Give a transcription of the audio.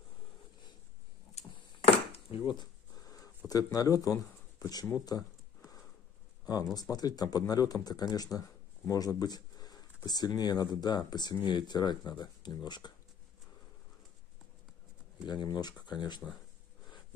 И вот этот налет, он почему-то... А, ну смотрите, там под налетом-то, конечно, может быть, посильнее надо, да, посильнее тирать надо немножко. Я немножко, конечно,